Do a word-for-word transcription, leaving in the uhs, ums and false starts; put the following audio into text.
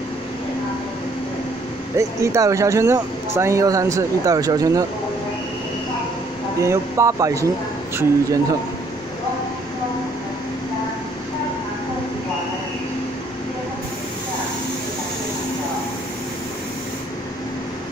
哎，一带二小圈车，三一二三次一带二小圈车，原有八百型区间车。